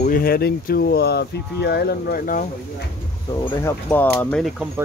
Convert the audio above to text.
We're heading to Phi Phi Island right now. So they have many companies.